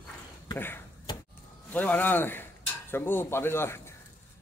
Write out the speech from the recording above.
哎，昨天晚上全部把这个。